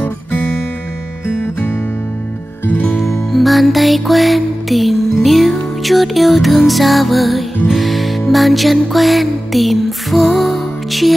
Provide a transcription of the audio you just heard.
Bàn tay quen tìm níu chút yêu thương xa vời, bàn chân quen tìm phố chia.